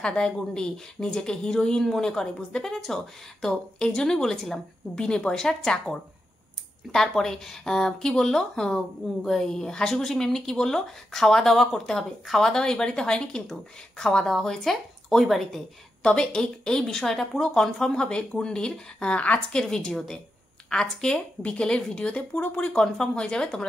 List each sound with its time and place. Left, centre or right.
0.0 s speech: centre
4.9 s speech: centre
16.0 s speech: centre
19.5 s speech: centre
21.4 s speech: left